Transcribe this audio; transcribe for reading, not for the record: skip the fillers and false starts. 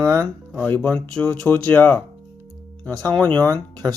이번 주 조지아 상원의원